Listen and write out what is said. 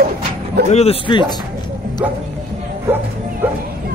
Look at the streets.